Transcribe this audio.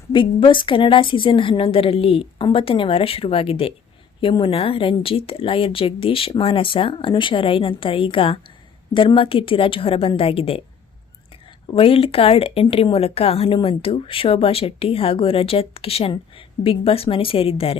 Big boss Kannada season 11ರಲ್ಲಿ ಒಂಬತ್ತನೇ ವಾರ ಶುರುವಾಗಿದೆ. ಯಮುನಾ, ರಂಜಿತ್, ಲಾಯರ್ ಜಗದೀಶ್, ಮಾನಸ, ಅನುಷಾ ರೈ ನಂತರ ಈಗ ಧರ್ಮ ಕೀರ್ತಿರಾಜ್ ಹೊರಬಂದಾಗಿದೆ. Wild card entry ಮೂಲಕ ಹನುಮಂತು, ಶೋಭಾ ಶೆಟ್ಟಿ ಹಾಗೂ ರಜತ್ ಕಿಶನ್ ಬಿಗ್ ಬಾಸ್ ಮನೆ ಸೇರಿದ್ದಾರೆ.